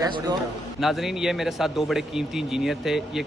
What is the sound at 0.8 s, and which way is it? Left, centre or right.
Speech, centre.